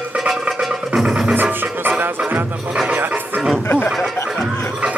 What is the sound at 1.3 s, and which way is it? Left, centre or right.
Music, right.